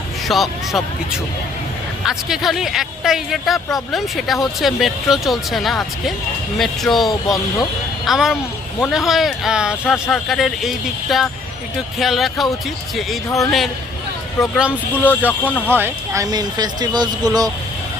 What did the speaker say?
সব কিছু। আজকে খালি একটাই যেটা প্রবলেম, সেটা হচ্ছে মেট্রো চলছে না আজকে, মেট্রো বন্ধ। আমার মনে হয় সরকারের এই দিকটা একটু খেয়াল রাখা উচিত যে এই ধরনের প্রোগ্রামসগুলো যখন হয়, I mean ফেস্টিভ্যালসগুলো।